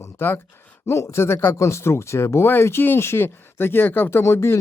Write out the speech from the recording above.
Так? Ну, це така конструкція. Бувають інші, такі як автомобіль.